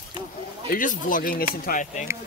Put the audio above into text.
Are you just vlogging this entire thing?